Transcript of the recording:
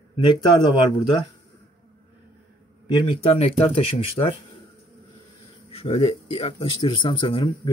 Nektar da var burada. Bir miktar nektar taşımışlar. Şöyle yaklaştırırsam sanırım.